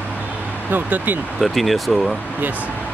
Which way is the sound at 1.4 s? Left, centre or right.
Centre.